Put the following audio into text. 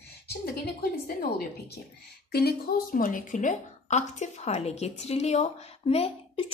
Şimdi glikolizde ne oluyor peki? Glikoz molekülü aktif hale getiriliyor ve 3